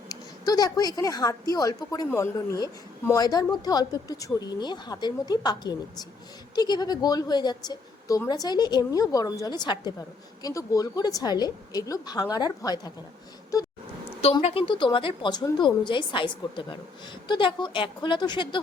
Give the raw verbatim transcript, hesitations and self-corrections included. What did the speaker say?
তো দেখো, এখানে হাত দিয়ে অল্প করে মণ্ড নিয়ে ময়দার মধ্যে অল্প একটু ছড়িয়ে নিয়ে হাতের মধ্যেই পাকিয়ে নিচ্ছি। ঠিক এভাবে গোল হয়ে যাচ্ছে। তোমরা চাইলে এমনিও গরম জলে ছাড়তে পারো, কিন্তু গোল করে ছাড়লে এগুলো ভাঙার আর ভয় থাকে না। তো তোমরা কিন্তু তোমাদের পছন্দ অনুযায়ী সাইজ করতে পারো। তো দেখো, এক খোলা তো সেদ্ধ।